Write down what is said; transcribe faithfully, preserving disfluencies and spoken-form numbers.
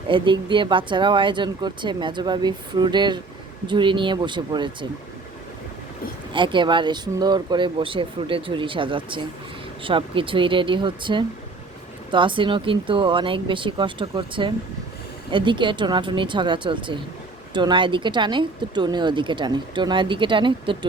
এদিক দিয়ে বাচ্চারাও আয়োজন করছে। মেজবাবি ফ্রুটের ঝুড়ি নিয়ে বসে পড়েছে, একেবারে সুন্দর করে বসে ফ্রুটের ঝুড়ি সাজাচ্ছে, সব কিছুই রেডি হচ্ছে। তসিনও কিন্তু অনেক বেশি কষ্ট করছে। এদিকে টোনাটুনি ঝগড়া চলছে, টোনা এদিকে টানে তো টুনি ওদিকে টানে, টোনা এদিকে টানে তো।